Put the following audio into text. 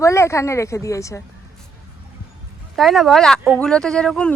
বলে এখানে রেখে দিয়েছে, তাই না বল? ওগুলোতে যেরকম।